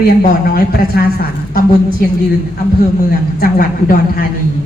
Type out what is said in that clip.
เรียนบ่อน้อยประชาสรรค์ตำบลเชียงยืน อำเภอเมือง จังหวัดอุดรธานี